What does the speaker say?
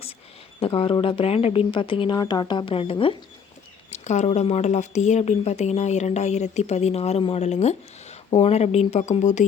இந்த காரோட பிராண்ட் அப்படின்னு பார்த்தீங்கன்னா டாட்டா பிராண்டுங்க. காரோட model of the year அப்படின்னு பார்த்தீங்கன்னா 2016 மாடலுங்க. ஓனர் அப்படின்னு பார்க்கும்போது